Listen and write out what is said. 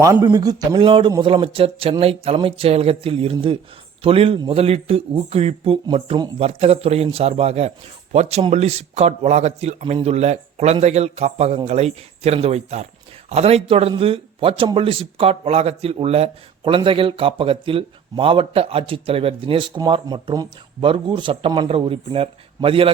மாண்புமிகு தமிழ்நாடு முதலமைச்சர் சென்னை தலைமைச் செயலகத்தில் இருந்து தொழில் முதலீட்டு ஊக்குவிப்பு மற்றும் வர்த்தகத்துறையின் சார்பாக போச்சம்பள்ளி சிப்காட் வளாகத்தில் அமைந்துள்ள குழந்தைகள் காப்பகங்களை திறந்து வைத்தார். அதனைத் தொடர்ந்து போச்சம்பள்ளி சிப்காட் வளாகத்தில் உள்ள குழந்தைகள் காப்பகத்தில் மாவட்ட ஆட்சித்தலைவர் தினேஷ்குமார் மற்றும் பர்கூர் சட்டமன்ற உறுப்பினர் மதியழகன்.